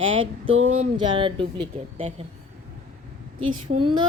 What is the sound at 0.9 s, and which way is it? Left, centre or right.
Speech, right.